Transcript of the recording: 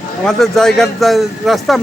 আমাদের জায়গার রাস্তা।